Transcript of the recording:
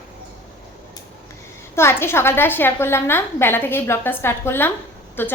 তো আজকে সকালটা শেয়ার করলাম না, বেলা থেকেই ব্লগটা স্টার্ট করলাম। তো।